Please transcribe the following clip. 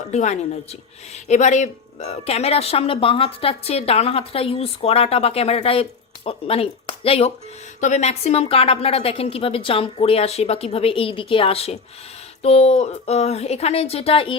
Divine energy. এবারে ক্যামেরার সামনে বাঁ হাতটার চেয়ে ডান হাতটা ইউজ করাটা বা ক্যামেরাটায় মানে যাই হোক, তবে ম্যাক্সিমাম কার্ড আপনারা দেখেন কিভাবে জাম্প করে আসে বা কিভাবে এই দিকে আসে। তো এখানে যেটা